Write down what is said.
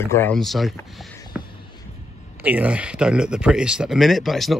The ground, so you know, don't look the prettiest at the minute, but it's not.